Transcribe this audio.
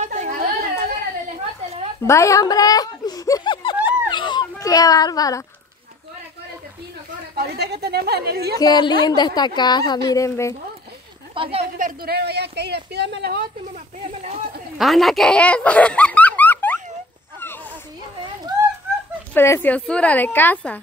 Vaya, hombre. Qué bárbara. Ahorita que tenemos energía. Qué linda esta casa, miren, ve. Pasa un verdurero allá que dice, pídame el ejote, mamá, pídame el ejote. Ana, ¿qué es eso? Preciosura de casa.